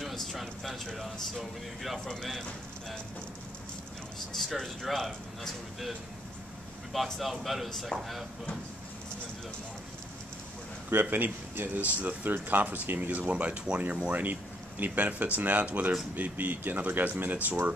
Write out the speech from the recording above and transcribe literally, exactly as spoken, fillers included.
Doing is trying to penetrate on us, so we need to get off our man and you know discourage the drive, and that's what we did. And we boxed out better the second half, but we didn't do that more. Griff, any yeah, this is the third conference game you guys have won by twenty or more. Any any benefits in that, whether it be getting other guys minutes or